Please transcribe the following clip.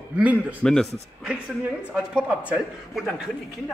Mindestens. Mindestens. Kriegst du nirgends als Pop-Up-Zelt und dann können die Kinder